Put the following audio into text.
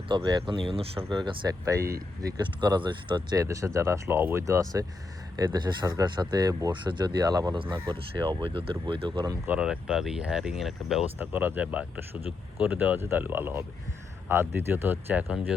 তবে এখন ইউনূস সরকারের কাছে একটাই রিকোয়েস্ট করা যায়, সেটা হচ্ছে এদেশে যারা আসলে অবৈধ আছে, এদেশের সরকারের সাথে বসে যদি আলাপ আলোচনা করে সেই অবৈধদের বৈধকরণ করার একটা রিহায়ারিংয়ের একটা ব্যবস্থা করা যায় বা একটা সুযোগ করে দেওয়া যায়, তাহলে ভালো হবে। আর দ্বিতীয়ত হচ্ছে এখন যে